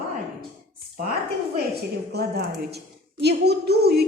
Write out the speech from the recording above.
Спати ввечері вкладають і годують.